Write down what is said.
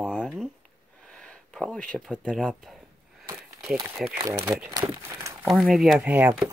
One. Probably should put that up. Take a picture of it. Or maybe I have.